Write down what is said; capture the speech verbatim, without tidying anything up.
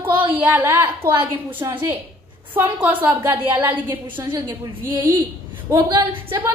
Kò ya la, kò a gen pou chanje. Fòm kò sa w ap gade a la, li gen pou chanje, li gen pou vyeyi. Ou konprann? Se pa.